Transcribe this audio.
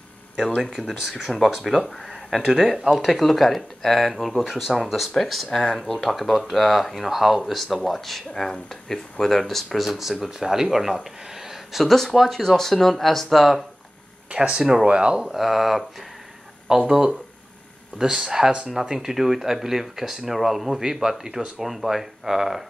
A link in the description box below. And today I'll take a look at it and we'll go through some of the specs and we'll talk about how is the watch and if whether this presents a good value or not. So this watch is also known as the Casino Royale, although this has nothing to do with, I believe, Casino Royale movie, but it was owned by